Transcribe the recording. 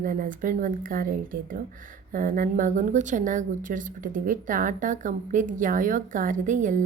ನನ್ನ ಹಸ್ಬೆಂಡ್ ಒಂದು ಕಾರ್ ಹೇಳ್ತಿದ್ರು. ನನ್ನ ಮಗನಿಗೂ ಚೆನ್ನಾಗಿ ಹುಚ್ಚಿಡಿಸ್ಬಿಟ್ಟಿದ್ದೀವಿ. ಟಾಟಾ ಕಂಪ್ನಿದು ಯಾವ್ಯಾವ ಕಾರಿದೆ ಎಲ್ಲ.